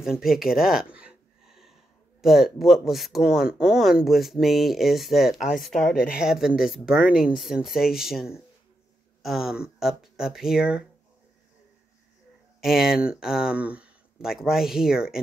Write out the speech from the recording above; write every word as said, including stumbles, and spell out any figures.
Even pick it up. But what was going on with me is that I started having this burning sensation um, up, up here and um, like right here. And